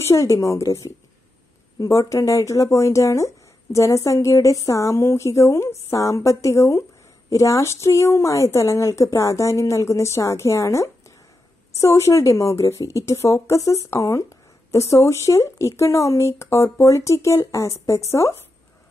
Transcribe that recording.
Social demography important ആയിട്ടുള്ള പോയിന്റാണ്. ജനസംഖ്യയുടെ സാമൂഹികവും സാമ്പത്തികവും രാഷ്ട്രീയവുമായ തലങ്ങൾക്ക് പ്രാധാന്യം നൽകുന്ന ശാഖയാണ് social demography. It focuses on the social, economic or political aspects of